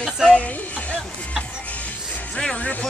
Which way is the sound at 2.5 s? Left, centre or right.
Left.